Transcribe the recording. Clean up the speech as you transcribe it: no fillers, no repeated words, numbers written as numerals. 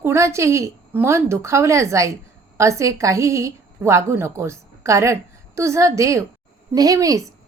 कुणाचेही मन दुखावल्या जाईल असे काहीही वागू नकोस, कारण तुझा देव नेहमीच.